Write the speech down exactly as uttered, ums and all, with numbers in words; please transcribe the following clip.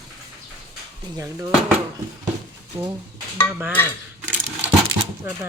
อีหยังดู โอ้มาม่า มาม่า